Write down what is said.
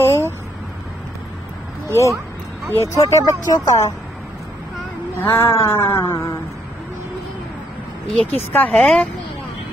ये छोटे बच्चों का। हाँ, ये किसका है?